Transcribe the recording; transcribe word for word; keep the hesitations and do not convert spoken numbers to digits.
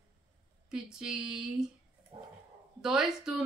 Pedi dois do